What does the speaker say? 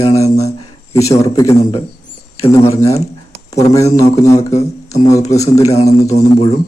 എന്ന് ഈശോ ഉറപ്പിക്കുന്നുണ്ട്. എന്ന് പറഞ്ഞാൽ പുറമേ നിന്ന് നോക്കുന്നവർക്ക് നമ്മൾ പ്രതിസന്ധിയിലാണെന്ന് തോന്നുമ്പോഴും.